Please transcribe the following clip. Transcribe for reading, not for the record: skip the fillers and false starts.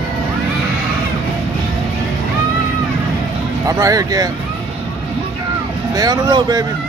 I'm right here, Cat. Stay on the road, baby.